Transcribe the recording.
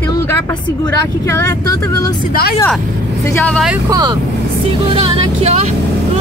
Tem um lugar pra segurar aqui que ela é tanta velocidade, ó. Você já vai como? Segurando aqui, ó.